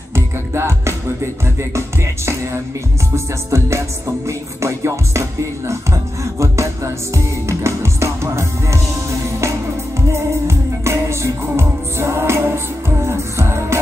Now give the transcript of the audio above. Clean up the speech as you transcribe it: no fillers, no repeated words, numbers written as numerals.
Никогда, мы ведь навеки вечные, аминь. Спустя 100 лет, 100 миль вдвоем стабильно. Вот это стиль, когда 100 параллельные пересекутся.